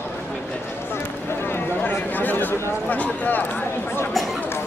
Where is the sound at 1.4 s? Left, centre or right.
Left.